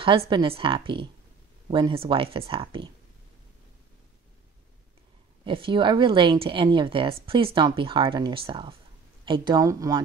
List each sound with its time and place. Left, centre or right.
0.3 s a woman's voice: right
5.4 s a woman's voice: right